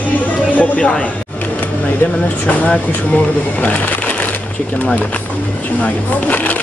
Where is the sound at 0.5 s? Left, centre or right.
Left.